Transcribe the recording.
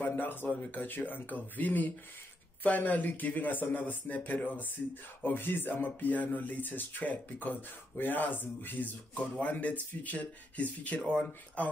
Vandag, we got you Uncle Vinny finally giving us another snippet of his Amapiano latest track, because whereas he's got one that's featured, he's featured on.